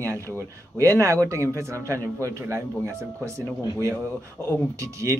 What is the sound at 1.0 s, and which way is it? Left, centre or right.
Speech, right.